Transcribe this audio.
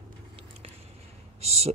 So